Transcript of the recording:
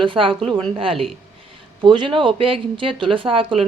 తులసాకులు ఉండాలి. పూజలో ఉపయోగించే తులసాకులను.